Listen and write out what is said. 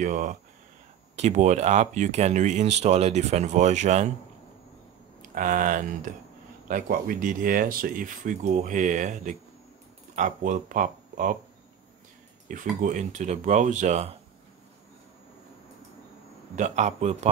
Your keyboard app, you can reinstall a different version, and like what we did here. So if we go here, the app will pop up. If we go into the browser, the app will pop.